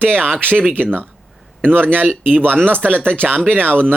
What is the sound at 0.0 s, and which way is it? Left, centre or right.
Speech, right.